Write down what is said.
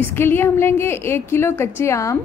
इसके लिए हम लेंगे 1 किलो कच्चे आम।